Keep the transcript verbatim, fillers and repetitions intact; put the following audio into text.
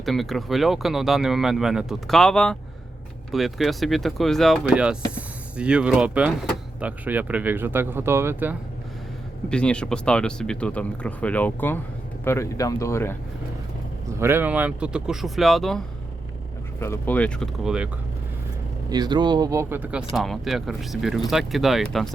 Мікрохвильовка, але в даний момент в мене тут кава. Плитку я собі таку взяв, бо я з Європи, так що я привик вже так готувати. Пізніше поставлю собі тут мікрохвильовку. Тепер йдемо до гори. Згори ми маємо тут таку шуфляду. Як шуфляду, поличку таку велику. І з другого боку така сама. То я, коротше, собі рюкзак кидаю і там.